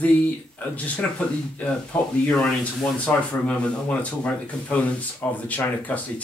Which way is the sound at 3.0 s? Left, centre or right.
Centre.